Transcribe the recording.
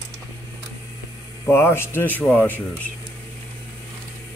Bosch dishwashers.